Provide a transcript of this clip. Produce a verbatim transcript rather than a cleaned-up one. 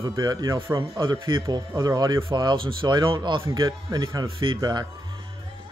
A bit, you know, from other people, other audiophiles, and so I don't often get any kind of feedback.